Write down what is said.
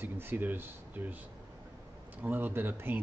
You can see there's a little bit of paint.